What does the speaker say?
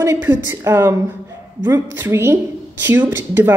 When I put root 3 cubed divided